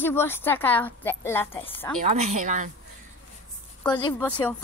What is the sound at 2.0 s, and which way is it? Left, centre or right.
Speech, centre.